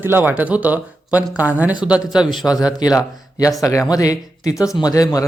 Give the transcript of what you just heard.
तिला वाटत होतं, पण कान्हाने सुद्धा तिचा विश्वासघात केला. या सगळ्यामध्ये तिचंच मध्ये मरण.